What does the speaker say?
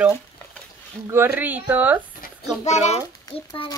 Gorritos. Compró. Y para.